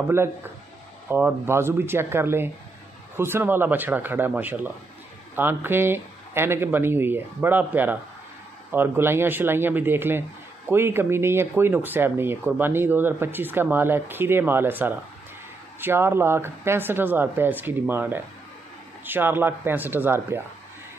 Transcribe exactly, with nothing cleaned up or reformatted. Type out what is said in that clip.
अबलक और बाजू भी चेक कर लें, हुस्न वाला बछड़ा खड़ा है माशाल्लाह। आंखें ऐनक बनी हुई है, बड़ा प्यारा। और गुलाइयाँ शलाइयाँ भी देख लें, कोई कमी नहीं है, कोई नुक्स ऐब नहीं है। कुर्बानी दो हज़ार पच्चीस का माल है, खीरे माल है सारा। चार लाख पैंसठ हज़ार रुपया इसकी डिमांड है, चार लाख पैंसठ हज़ार रुपया।